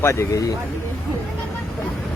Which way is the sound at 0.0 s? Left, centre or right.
Left.